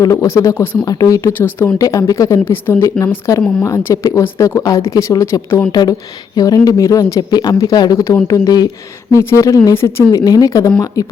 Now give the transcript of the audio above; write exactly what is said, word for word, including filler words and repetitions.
వసుధ కోసం అటు ఇటు చూస్తూ ఉంటే అంబిక కనిపిస్తుంది. నమస్కారం అమ్మ అని చెప్పి వసుధకు ఆదికేశవులు చెప్తూ ఉంటాడు. ఎవరండి మీరు అని చెప్పి అంబిక అడుగుతూ ఉంటుంది. మీ చీరలు నేసిచ్చింది నేనే కదమ్మా. ఇప్పుడు.